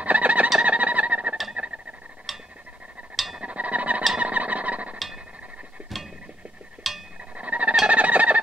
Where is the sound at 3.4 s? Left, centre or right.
Right.